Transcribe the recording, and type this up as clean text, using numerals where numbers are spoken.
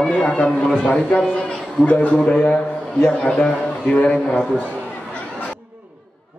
Kami akan melestarikan budaya-budaya yang ada di lereng Meratus.